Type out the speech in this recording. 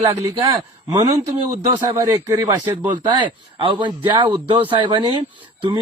लागली का, म्हणून तुम्ही उद्धव साहेबांवर एकेरी भाषेत बोलताय? अहो, पण ज्या उद्धव साहेबांनी तुम्ही